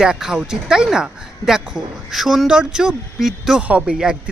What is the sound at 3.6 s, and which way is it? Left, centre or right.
Speech, centre.